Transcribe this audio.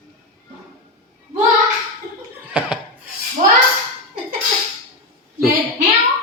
Buah. Buah.